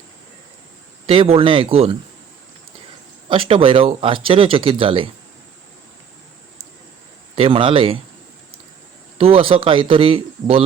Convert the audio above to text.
ते बोलणे ऐकून अष्टभैरव आश्चर्यचकित झाले. ते म्हणाले, तू असं काहीतरी बोल.